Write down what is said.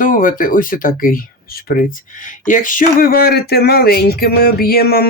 Ось такий шприц. Якщо ви варите маленькими об'ємами,